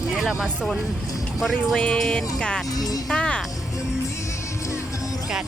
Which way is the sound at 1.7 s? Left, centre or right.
Centre.